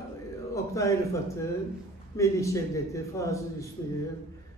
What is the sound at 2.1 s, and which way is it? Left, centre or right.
A man's voice, centre.